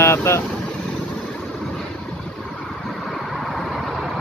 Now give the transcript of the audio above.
Ata.